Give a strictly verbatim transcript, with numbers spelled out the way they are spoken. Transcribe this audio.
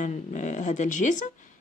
هذا الجسم.